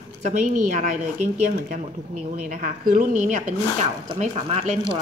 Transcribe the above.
จะไม่มีอะไรเลยเกลี้ยงๆเหมือนกันหมดทุกนิ้วเลยนะคะ คือรุ่นนี้เนี่ยเป็นรุ่นเก่าจะไม่สามารถเล่นโทร